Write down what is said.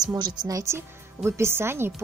Сможете найти в описании.